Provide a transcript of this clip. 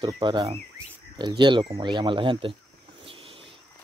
Otro para el hielo, como le llama la gente.